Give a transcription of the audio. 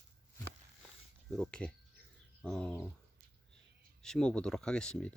이렇게 심어 보도록 하겠습니다.